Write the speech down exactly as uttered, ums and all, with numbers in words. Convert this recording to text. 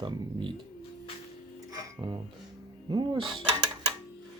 Там мідь. От. Ну ось.